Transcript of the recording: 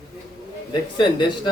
দেখছেন ড্রেসটা?